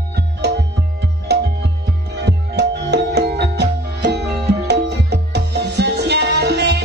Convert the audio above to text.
(no speech)